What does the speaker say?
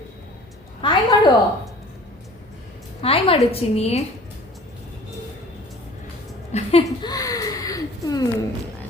Hi ಮಾಡು, hi ಮಾಡು ಚಿನ್ನಿ.